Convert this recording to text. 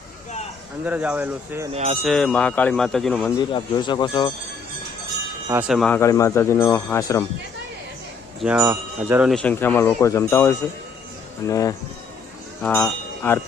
અંદર જ આવેલું છે. અને આ છે મહાકાળી માતાજીનું મંદિર, આપ જોઈ શકો છો. આ છે મહાકાળી માતાજીનો આશ્રમ, જ્યાં હજારોની સંખ્યામાં લોકો જમતા હોય છે. અને આ આરતી.